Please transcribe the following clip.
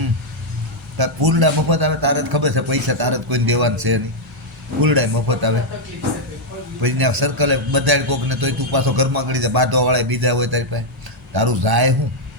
તાર ફૂલડા મફત આવે, તારે જ ખબર છે, પૈસા તારે જ કોઈને દેવાના છે નહીં. ફૂલડા મફત આવે. પછી ત્યાં સર્કલે બધા કોકને તોય તું પાછો ઘરમાં ગળી જાય, બાંધવા વાળા બીજા હોય તારી પાસે, તારું જાય હું.